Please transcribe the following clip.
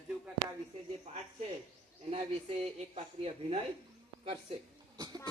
રાજુ કાકા વિશે જે પાઠ છે એના વિશે એક પાત્રી અભિનય કરશે.